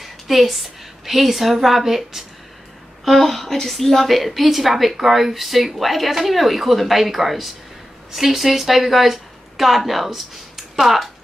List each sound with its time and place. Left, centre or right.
0.0 s a woman's voice: centre
3.1 s a woman's voice: centre